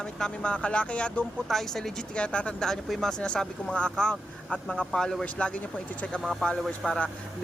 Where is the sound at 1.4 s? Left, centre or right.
Centre.